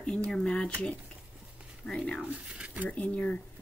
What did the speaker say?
In your magic right now. You're in your